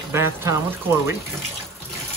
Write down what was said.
Bath time with Chloe.